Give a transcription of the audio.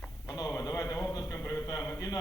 Панове, давайте оплеском привітаємо і.